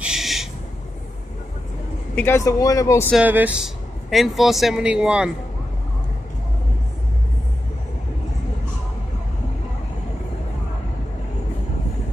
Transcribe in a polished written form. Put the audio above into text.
Shh. Here goes the Warrnambool service, N471.